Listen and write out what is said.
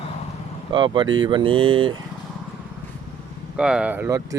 ก็พอดีวันนี้ ก็รถที่